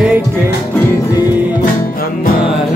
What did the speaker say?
Take it easy.